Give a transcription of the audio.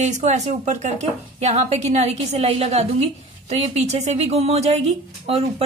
इसको ऐसे ऊपर करके यहाँ पे किनारे की सिलाई लगा दूंगी तो ये पीछे से भी गुम हो जाएगी और ऊपर।